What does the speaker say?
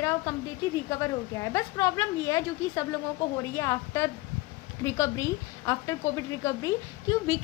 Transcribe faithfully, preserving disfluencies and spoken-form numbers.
Completely recover हो गया है। बस प्रॉब्लम ये है जो कि सब लोगों को हो रही है after recovery, after Covid recovery, कि।